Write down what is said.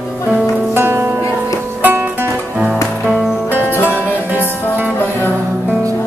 את אוהבת לשחות בים.